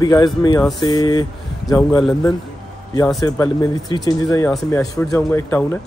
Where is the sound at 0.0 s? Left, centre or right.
Centre.